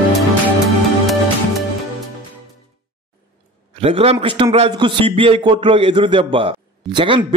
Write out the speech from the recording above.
రఘురామకృష్ణంరాజుకు CBI కోర్టులో ఎదురుదెబ్బ. జగన్.